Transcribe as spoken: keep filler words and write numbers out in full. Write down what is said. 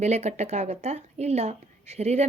ಬೆಲೆ ಕಟ್ಟೋಕ್ಕಾಗತ್ತಾ? ಇಲ್ಲ. ಶರೀರ.